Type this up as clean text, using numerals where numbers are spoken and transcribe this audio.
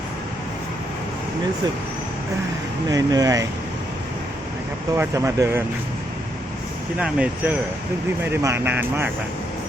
รู้สึก เหนื่อยๆนะครับ ก็ว่าจะมาเดิน ที่หน้าเมเจอร์ ซึ่งพี่ไม่ได้มานานมากแล้ว